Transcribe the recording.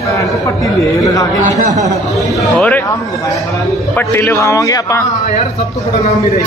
पट्टी ले लगा के। और पट्टी लगावांगे आपा। हाँ यार, सब तो बड़ा नाम मेरा।